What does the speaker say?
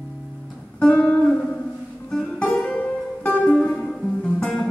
(no speech)